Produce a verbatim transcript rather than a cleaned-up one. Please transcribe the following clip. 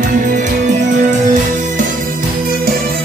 (no speech)